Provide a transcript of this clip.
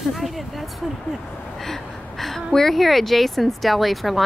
That's what it is. We're here at Jason's Deli for lunch.